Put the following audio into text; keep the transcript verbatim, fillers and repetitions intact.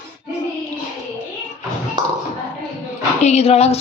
ಈಗ ಇದ್ರೊಳಗೆ.